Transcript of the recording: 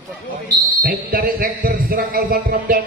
Tim dari Rektor serang Alvan Ramdan.